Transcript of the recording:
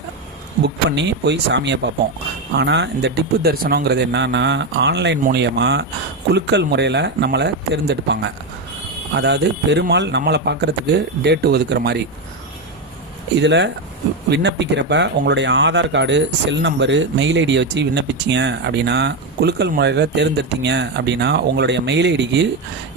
Book பண்ணி போய் சாமியை பார்ப்போம். ஆனால் இந்த டிப்பு தரிசனங்கிறது என்னன்னா, ஆன்லைன் மூலியமாக குலுக்கல் முறையில் நம்மளை தேர்ந்தெடுப்பாங்க. அதாவது பெருமாள் நம்மளை பார்க்குறதுக்கு டேட்டு ஒதுக்குற மாதிரி. இதில் விண்ணப்பிக்கிறப்ப உங்களுடைய Aadhaar card, cell number, mail ஐடியை வச்சு விண்ணப்பிச்சிங்க அப்படின்னா, குலுக்கல் முறையில் தேர்ந்தெடுத்தீங்க அப்படின்னா உங்களுடைய மெயில் ஐடிக்கு.